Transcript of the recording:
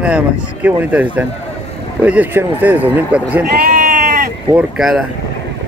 Nada más, qué bonitas están. Pues ya escucharon ustedes, 2400 por cada.